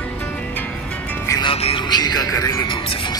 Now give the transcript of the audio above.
गिला बेरुखी का करेंगे तुमसे।